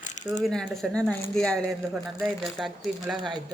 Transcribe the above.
தூவினான்னு சொன்னால் நான் இந்தியாவிலேருந்து கொண்டு வந்த இந்த சக்தி மிளகாய்.